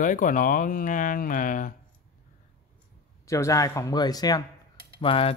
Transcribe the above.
Lưỡi của nó ngang là chiều dài khoảng 10 cm và.